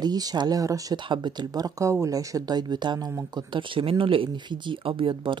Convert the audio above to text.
ريش عليها رشة حبة البركة، والعيش الدايت بتاعنا وما نكترش منه لأن فيه دقيق أبيض برضه.